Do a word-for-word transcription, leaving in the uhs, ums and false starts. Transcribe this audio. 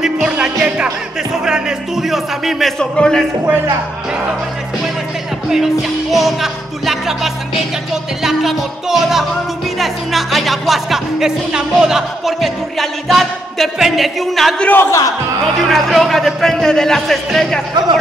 Por la yeca, te sobran estudios, a mí me sobró la escuela. Te sobra la escuela, este rapero se ahoga. Tú la clavas a media, yo te la clavo toda. Tu vida es una ayahuasca, es una moda, porque tu realidad depende de una droga. No de una droga, depende de las estrellas.